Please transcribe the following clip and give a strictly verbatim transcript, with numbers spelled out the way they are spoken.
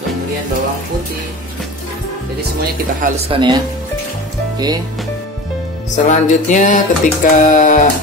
Kemudian bawang putih. Jadi semuanya kita haluskan ya. Oke. Selanjutnya ketika